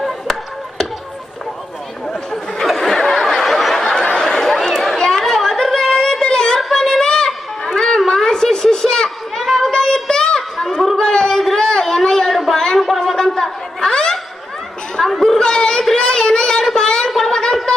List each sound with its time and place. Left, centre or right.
0.0 s chop: centre
2.6 s snicker: centre
4.2 s a sound: centre
13.1 s chatter: centre
15.4 s chatter: centre
15.8 s child singing: centre
16.7 s a sound: centre